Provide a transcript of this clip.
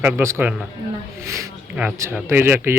কাজ বাজ করেন না? না। আচ্ছা, তো এই যে একটা।